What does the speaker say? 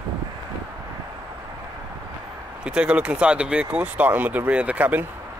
If you take a look inside the vehicle, starting with the rear of the cabin,